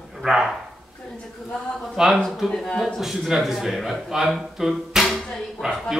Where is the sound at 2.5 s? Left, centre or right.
Centre.